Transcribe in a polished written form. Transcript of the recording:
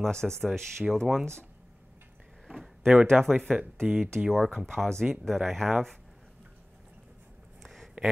Unless it's the shield ones. They would definitely fit the Dior Composite that I have.